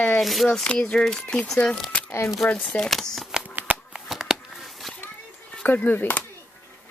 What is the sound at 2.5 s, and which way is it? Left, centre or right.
Speech, centre.